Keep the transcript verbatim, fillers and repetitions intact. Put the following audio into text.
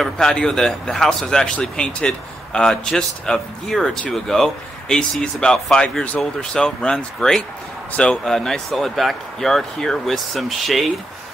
Patio. The, the house was actually painted uh, just a year or two ago. A C is about five years old or so, runs great. So a uh, nice solid backyard here with some shade.